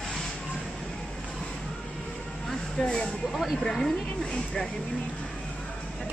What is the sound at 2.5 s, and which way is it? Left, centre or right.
Music, centre.